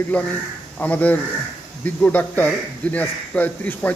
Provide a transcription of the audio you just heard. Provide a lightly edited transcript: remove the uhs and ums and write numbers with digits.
এগুলো আমি আমাদের বিজ্ঞ ডাক্তার, যিনি আজ প্রায় 30-35।